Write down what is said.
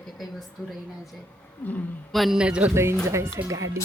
કે કઈ વસ્તુ રહી ના જાય. મનને જો લઈને જાય છે ગાડી.